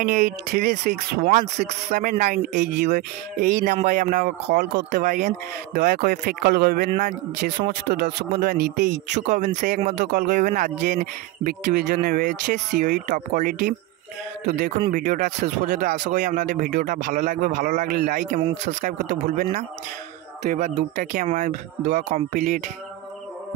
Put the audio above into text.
9836167980 এই নাম্বারে আপনারা কল করতে পারেন। দয়া করে ফেক কল করবেন না। যে সমস্ত দর্শক বন্ধুরা নিতে ইচ্ছুক হবেন সে একমাত্র কল করবেন। আর যে বিক্রির জন্য রয়েছে সিওই টপ কোয়ালিটি। তো দেখুন ভিডিওটা শেষ পর্যন্ত, আশা করি আপনাদের ভিডিওটা ভালো লাগবে। ভালো লাগলে লাইক এবং সাবস্ক্রাইব করতে ভুলবেন না। তো এবার দুধটাকে আমার দেওয়া কমপ্লিট।